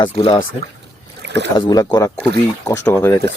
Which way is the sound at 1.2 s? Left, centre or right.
Right.